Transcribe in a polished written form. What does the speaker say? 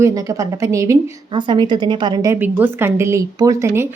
എന്നൊക്കെ പറഞ്ഞിട്ട്. അപ്പം നെവിൻ ആ സമയത്ത് തന്നെ പറഞ്ഞിട്ട് ബിഗ് ബോസ് കണ്ടില്ലേ, ഇപ്പോൾ തന്നെ.